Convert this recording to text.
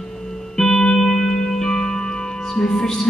It's my first time.